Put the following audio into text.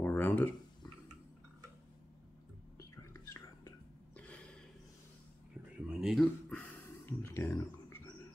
More round it. Strangly strand. Get rid of my needle. And again, I'm going to kind of